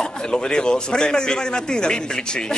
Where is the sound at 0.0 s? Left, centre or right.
Centre.